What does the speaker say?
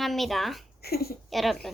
합니다. 여러분.